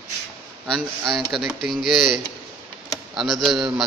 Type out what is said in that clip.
And I am connecting a another.